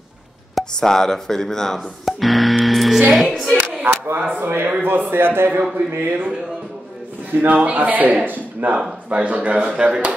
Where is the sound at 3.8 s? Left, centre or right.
Right.